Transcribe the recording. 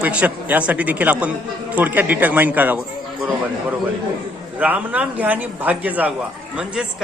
प्रेक्षक यासाठी देखील आपण थोडक्यात डिटरमाइन करावं. बरोबर आहे, बरोबर आहे. रामनाम घ्या आणि भाग्य जागवा म्हणजेच.